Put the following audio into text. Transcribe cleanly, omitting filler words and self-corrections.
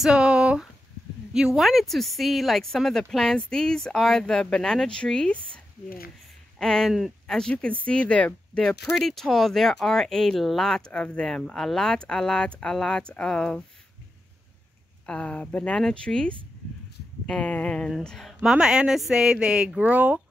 So you wanted to see like some of the plants. These are the banana trees. Yes. And as you can see, they're pretty tall. There are a lot of them. A lot, a lot, a lot of banana trees. And Mama Anna say they grow